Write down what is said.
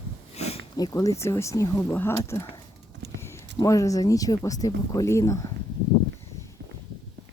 І коли цього снігу багато, може за ніч випасти по коліно.